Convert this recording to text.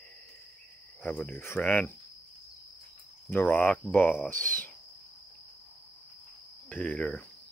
I have a new friend, the rock boss, Peter.